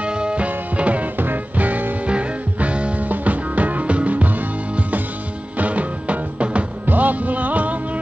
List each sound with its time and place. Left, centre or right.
0.0 s music: right
1.1 s music: right
2.0 s music: right
6.9 s music: right